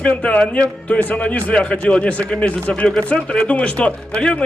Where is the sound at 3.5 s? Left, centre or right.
Left.